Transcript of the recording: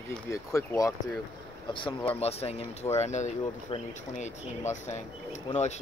Give you a quick walkthrough of some of our Mustang inventory. I know that you're looking for a new 2018 Mustang. Want to let you